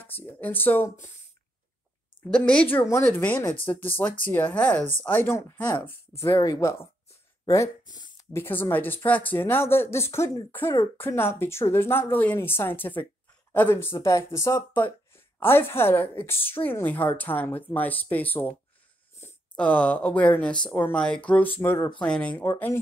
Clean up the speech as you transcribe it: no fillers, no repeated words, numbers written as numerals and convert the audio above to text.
And so the major one advantage that dyslexia has, I don't have very well, right? Because of my dyspraxia. Now that this could or could not be true. There's not really any scientific evidence to back this up, but I've had an extremely hard time with my spatial awareness or my gross motor planning or any.